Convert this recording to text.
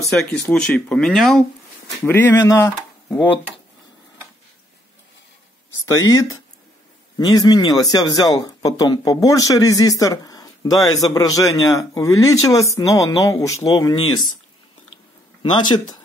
Всякий случай поменял временно. Вот. Стоит. Не изменилось. Я взял потом побольше резистор. Да, изображение увеличилось, но оно ушло вниз. Значит,